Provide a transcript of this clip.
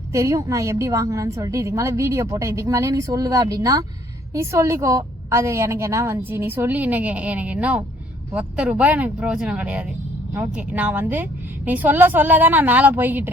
தெரியும் நான் எப்படி வாங்கினேன்னு சொல்லிட்டு. இதுக்கு மேலே வீடியோ போட்டேன், இதுக்கு மேலே நீ சொல்லுவ அப்படின்னா நீ சொல்லிக்கோ, அது எனக்கு என்ன வந்துச்சு? நீ சொல்லி எனக்கு என்ன ஒத்த ரூபாய் எனக்கு பிரயோஜனம் கிடையாது. ஓகே, நான் வந்து நீ சொல்ல சொல்ல தான் நான் மேலே போய்கிட்டு.